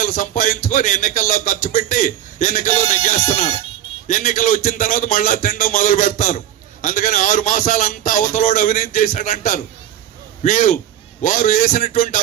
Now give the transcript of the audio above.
సంపాదించుకొని ఎన్నికల్లో ఖర్చు పెట్టి ఎన్నికల్లో నెగ్గేస్తున్నారు. ఎన్నికలు వచ్చిన తర్వాత మళ్ళా తినడం మొదలు పెడతారు. అందుకని 6 మాసాలంతా అవతలోడు అవినీతి చేశాడంటారు. వారు చేసినటువంటి.